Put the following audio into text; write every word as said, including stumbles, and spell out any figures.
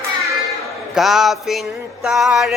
കാഫിൻ താഴെ.